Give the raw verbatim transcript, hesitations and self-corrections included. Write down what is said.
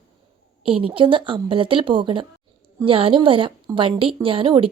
എനിക്കൊന്ന് അമ്പലത്തിൽ പോകണം. ഞാനും വരാം, വണ്ടി ഞാൻ ഓടിക്കാം.